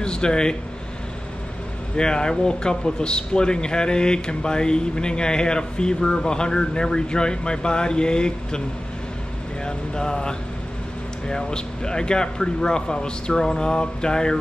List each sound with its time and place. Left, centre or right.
0.0 s speech: left
2.0 s a man's voice: centre
9.7 s a man's voice: centre